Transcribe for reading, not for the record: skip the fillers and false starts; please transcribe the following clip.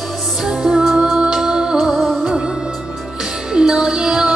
서도 너의.